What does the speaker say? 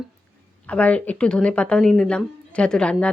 আবার একটু ধনে পাতাও নিয়ে নিলাম, যেহেতু রান্না।